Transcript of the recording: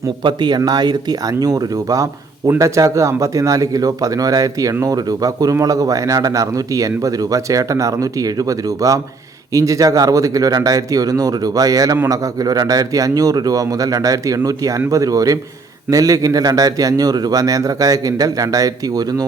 38,500 രൂപ. ഉണ്ടച്ചാക്ക് 54 കിലോ 11,800 രൂപ. കുരുമുളക് വയനാടൻ 680 രൂപ. ചേട്ടൻ 670 രൂപ. ഇഞ്ചിച്ചാക്ക് 60 കിലോ 2100 രൂപ. ഏലം ഉണക്ക കിലോ 2500 രൂപ മുതൽ 2850 രൂപ വരെയും. നെല്ല് കിൻഡൽ 2500 രൂപ. നേന്ത്രക്കായ കിൻഡൽ 2100.